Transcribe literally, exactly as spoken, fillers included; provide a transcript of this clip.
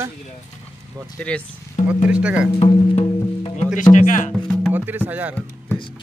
বত্রিশ। বত্রিশ টাকা। বত্রিশ টাকা। বত্রিশ হাজার।